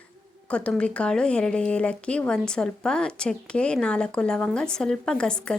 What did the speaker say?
ಕೊತ್ತಂಬರಿ ಕಾಳು, 2 ಏಲಕ್ಕಿ, ಒಂದು ಸ್ವಲ್ಪ ಚಕ್ಕೆ, 4 ಲವಂಗ, ಸ್ವಲ್ಪ ಗಸಗಸೆ.